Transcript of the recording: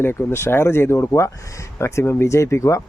ഒന്ന് ഷെയർ ചെയ്ത് കൊടുക്കുക, മാക്സിമം വിജയിപ്പിക്കുക.